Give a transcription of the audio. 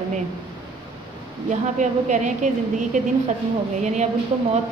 में। यहाँ पे अब वो कह रहे हैं कि ज़िंदगी के दिन ख़त्म हो गए, यानी अब उनको मौत।